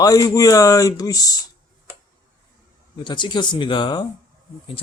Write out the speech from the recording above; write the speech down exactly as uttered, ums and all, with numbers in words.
아이구야, 이 뭐, 씨. 이거 다 찍혔습니다. 괜찮.